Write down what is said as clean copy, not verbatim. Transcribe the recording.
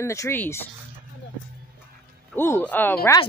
In the trees. Ooh, raspberry.